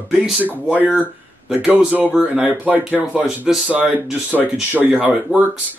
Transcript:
Basic wire that goes over, and I applied camouflage to this side just so I could show you how it works.